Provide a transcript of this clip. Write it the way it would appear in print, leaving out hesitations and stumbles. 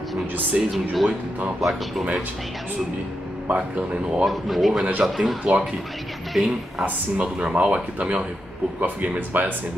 Um de 6, um de 8, então a placa promete subir bacana aí no over, né? Já tem um clock bem acima do normal. Aqui também, ó, o Republic of Gamers vai acender.